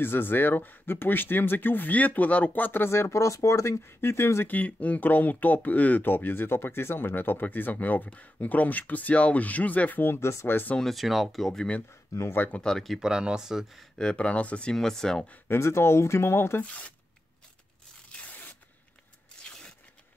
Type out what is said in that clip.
2-0. Depois temos aqui o Vietto a dar o 4-0 para o Sporting. E temos aqui um cromo top, ia dizer top aquisição, mas não é top aquisição, como é óbvio. Um cromo especial José Fonte da Seleção Nacional, que obviamente não vai contar aqui para a nossa simulação. Vamos então à última, malta.